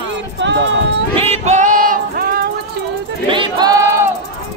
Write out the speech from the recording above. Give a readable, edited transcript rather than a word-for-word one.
People! Power to the people!